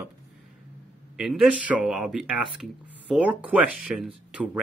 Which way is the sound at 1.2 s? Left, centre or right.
Centre.